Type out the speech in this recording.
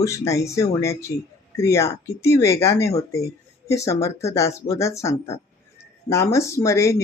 दोष नाहीसे होण्याची क्रिया किती वेगाने होते हे समर्थ दासबोधात सांगतात. नामस्मरे.